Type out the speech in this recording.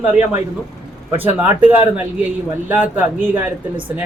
അറിയാമായിരുന്നു. പക്ഷെ നാട്ടുകാർ നൽകിയ ഈ വല്ലാത്ത അംഗീകാരത്തിന് സ്നേഹ.